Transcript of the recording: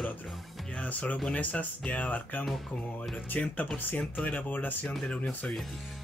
Otro. Ya solo con esas ya abarcamos como el 80% de la población de la Unión Soviética.